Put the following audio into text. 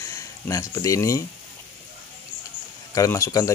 Nah, seperti ini. Kalian masukkan.